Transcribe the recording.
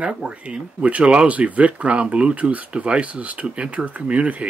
Networking, which allows the Victron Bluetooth devices to intercommunicate.